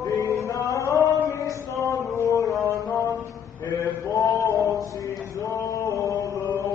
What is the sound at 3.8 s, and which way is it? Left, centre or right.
Male singing, left.